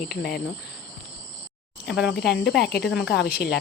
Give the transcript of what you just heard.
ണ്ടായിരുന്നു. അപ്പോൾ നമുക്ക് 2 പാക്കറ്റ് നമുക്ക് ആവശ്യമില്ല.